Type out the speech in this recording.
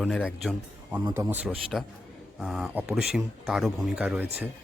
একজন অন্যতম স্রষ্টা, অপরিসীম তারও ভূমিকা রয়েছে।